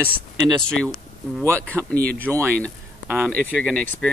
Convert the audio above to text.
This industry, what company you join if you're going to experience.